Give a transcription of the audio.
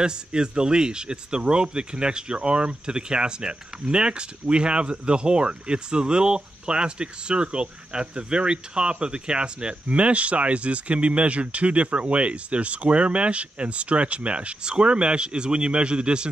This is the leash. It's the rope that connects your arm to the cast net. Next, we have the horn. It's the little plastic circle at the very top of the cast net. Mesh sizes can be measured two different ways. There's square mesh and stretch mesh. Square mesh is when you measure the distance